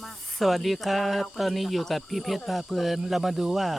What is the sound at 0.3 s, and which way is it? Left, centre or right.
Speech, centre.